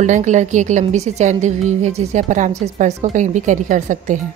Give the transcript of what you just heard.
Golden colour की एक लंबी सी चैन दी हुई है जिसे आप आराम से इस पर्स को कहीं भी कैरी कर सकते हैं।